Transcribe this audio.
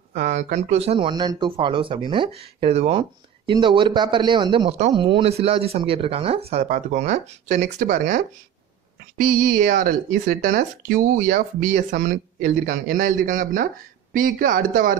Conclusion 1 and 2 follows அப்படின்னு எழுதுவோம். இந்த ஒரு பேப்பர்லேயே வந்து மொத்தம் 3 சிலாஜிசம் கேட்டிருக்காங்க. ஸோ அதை பார்த்துக்கோங்க. ஸோ நெக்ஸ்ட் பாருங்கள், PEARL is written as QFBSMனு எழுதியிருக்காங்க. என்ன எழுதியிருக்காங்க அப்படின்னா பிக்கு அடுத்த வார்த்தை.